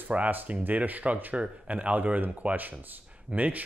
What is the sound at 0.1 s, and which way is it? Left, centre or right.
Speech, right.